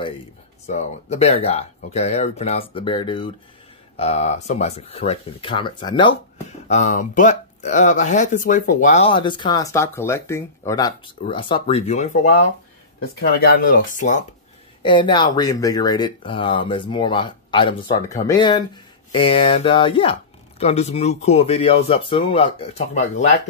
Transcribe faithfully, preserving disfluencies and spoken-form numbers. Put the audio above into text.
Wave. So the bear guy, okay, however you pronounce it, the bear dude. Uh, somebody's gonna correct me in the comments, I know. Um, but uh, I had this wave for a while. I just kind of stopped collecting, or not, I stopped reviewing for a while. Just kind of got in a little slump. And now I'm reinvigorated um, as more of my items are starting to come in. And uh, yeah, gonna do some new cool videos up soon. Uh, talking about Galactus.